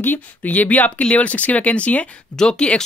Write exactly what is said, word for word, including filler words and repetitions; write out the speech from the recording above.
की, तो ये भी आपकी लेवल सिक्स की वैकेंसी है जो कि एक।